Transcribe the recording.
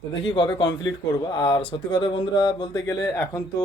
তো দেখি কবে কমপ্লিট করব। আর সত্যি কথা বন্ধুরা বলতে গেলে এখন তো